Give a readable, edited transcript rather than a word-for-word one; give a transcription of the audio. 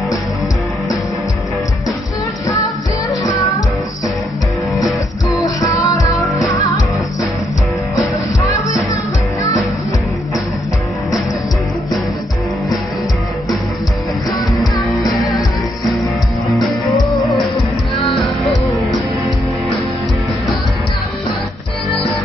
Search house in house, school house, out house, on the highway number 19. The people keep the city, calling numbers, oh, numbers.